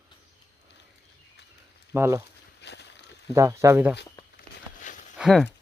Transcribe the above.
ভালো, দাও চাবি দাও। হ্যাঁ।